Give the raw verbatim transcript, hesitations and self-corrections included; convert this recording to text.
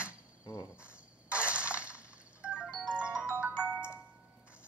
Hmm.